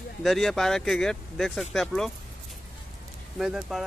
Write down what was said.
दरिया पार्क के गेट देख सकते हैं आप लोग। मैं इधर पारा।